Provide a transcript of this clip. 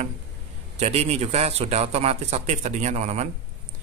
Jadi ini juga sudah otomatis aktif tadinya teman-teman.